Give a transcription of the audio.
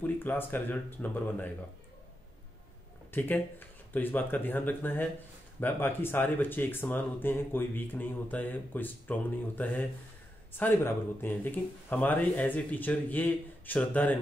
पूरी क्लास का result number 1 आएगा। ठीक है, तो इस बात का ध्यान रखना है। बाकी सारे बच्चे एक समान होते हैं, कोई वीक नहीं होता है, कोई स्ट्रांग नहीं होता है, सारे बराबर होते हैं। लेकिन हमारे as a teacher ये श्रद्धा रहनी।